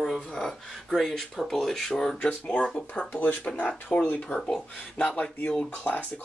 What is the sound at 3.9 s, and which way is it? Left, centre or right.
Speech, left.